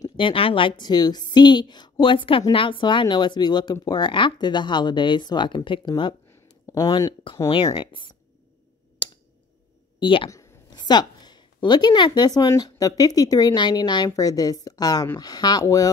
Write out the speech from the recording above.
And I like to see what's coming out so I know what to be looking for after the holidays so I can pick them up on clearance. Yeah. So looking at this one, the $53.99 for this Hot